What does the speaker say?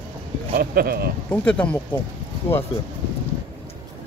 동태탕 먹고 또 왔어요.